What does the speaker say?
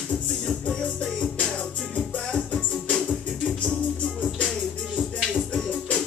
See a player stay down till he rise like some dope. If he true to his game, then his game stay afloat.